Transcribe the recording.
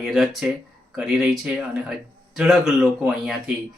કાર્યરત છે, કરી રહી છે અને અઢળક લોકો અહીંયાથી.